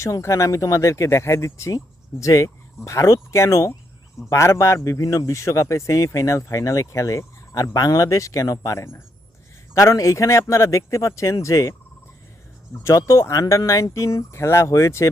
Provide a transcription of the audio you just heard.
সংখ্যান আমি তোমাদেরকে দেখাই দিচ্ছি যে ভারত কেন বারবার বিভিন্ন বিশ্বকাপে সেমিফাইনাল ফাইনালে খেলে আর বাংলাদেশ কেন পারে না। কারণ এইখানে আপনারা দেখতে পাচ্ছেন যে যত আন্ডার-19 খেলা হয়েছে।